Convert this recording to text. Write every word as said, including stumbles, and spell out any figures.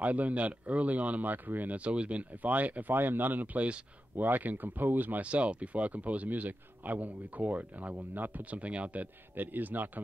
I learned that early on in my career, and that's always been, if I if I am not in a place where I can compose myself before I compose the music, I won't record, and I will not put something out that, that is not coming.